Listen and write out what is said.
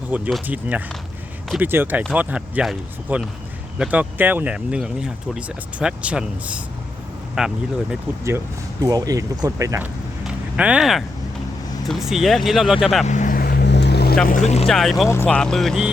พหลโยธินไง ที่ไปเจอไก่ทอดหัดใหญ่ทุกคน แล้วก็แก้วแหนมเนืองนี่ฮะ Tourist Attractions ตามนี้เลยไม่พูดเยอะดูเอาเองทุกคนไปไหน ถึงสี่แยกนี้เราจะแบบ จำขึ้นใจเพราะว่าขวามือนี่